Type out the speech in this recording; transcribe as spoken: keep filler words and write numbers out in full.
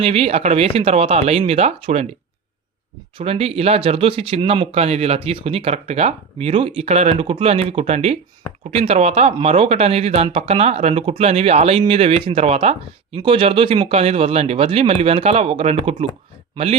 అనేవి అక్కడ వేసిన తర్వాత ఆ లైన్ మీద చూడండి చూడండి ఇలా జర్దోసి చిన్న ముక్క అనేది ఇలా తీసుకుని కరెక్ట్గా మీరు ఇక్కడ రెండు కుట్లు అనేవి కుట్టండి. కుట్టిన తర్వాత మరొకటి అనేది దాని పక్కన రెండు కుట్లు అనేవి ఆ లైన్ మీద వేసిన తర్వాత ఇంకో జర్దోసి ముక్క అనేది వదలండి. వదిలి మళ్ళీ వెనకాల ఒక రెండు కుట్లు మళ్ళీ.